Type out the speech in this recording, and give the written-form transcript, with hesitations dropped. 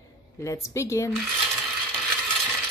Let's begin.